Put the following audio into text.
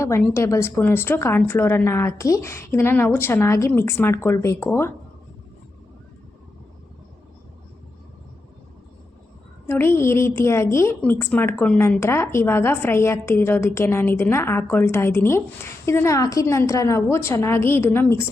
1 table ಸ್ಪೂನಷ್ಟು ಕಾರ್ನ್ಫ್ಲೋರನ್ನು ಹಾಕಿ ಇದನ್ನು ನಾವು ಚೆನ್ನಾಗಿ ಮಿಕ್ಸ್ ಮಾಡ್ಕೊಳ್ಬೇಕು. ನೋಡಿ, ಈ ರೀತಿಯಾಗಿ ಮಿಕ್ಸ್ ಮಾಡ್ಕೊಂಡ ನಂತರ ಇವಾಗ ಫ್ರೈ ಆಗ್ತಿರೋದಕ್ಕೆ ನಾನು ಇದನ್ನು ಹಾಕ್ಕೊಳ್ತಾ ಇದ್ದೀನಿ. ಇದನ್ನು ಹಾಕಿದ ನಂತರ ನಾವು ಚೆನ್ನಾಗಿ ಇದನ್ನು ಮಿಕ್ಸ್.